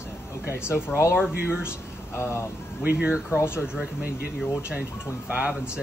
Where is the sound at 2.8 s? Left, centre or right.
Centre.